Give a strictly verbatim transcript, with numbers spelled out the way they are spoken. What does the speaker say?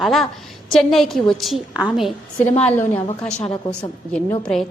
అలా చెన్నైకి వచ్చి ఆమె సినిమాల్లోని అవకాశాల కోసం ఎన్నో ప్రయత్నాలు.